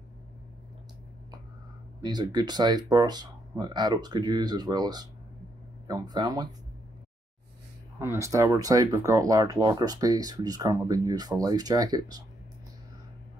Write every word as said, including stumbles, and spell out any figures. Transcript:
These are good sized berths that adults could use as well as young family. On the starboard side we've got large locker space, which is currently being used for life jackets.